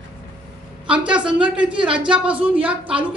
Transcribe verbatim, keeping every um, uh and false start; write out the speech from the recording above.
आमच्या संघटनेची राज्यापासून या तालुक्या.